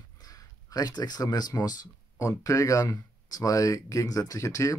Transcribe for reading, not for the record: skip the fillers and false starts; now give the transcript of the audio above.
Rechtsextremismus und Pilgern, zwei gegensätzliche Themen.